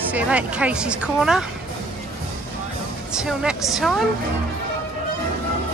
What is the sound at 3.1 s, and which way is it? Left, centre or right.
Speech, centre.